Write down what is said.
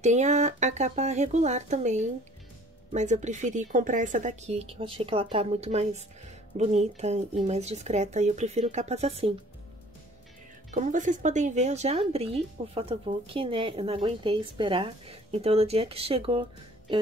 Tem a capa regular também, mas eu preferi comprar essa daqui, que eu achei que ela tá muito mais bonita e mais discreta, e eu prefiro capas assim. Como vocês podem ver, eu já abri o photobook, né? Eu não aguentei esperar. Então, no dia que chegou, eu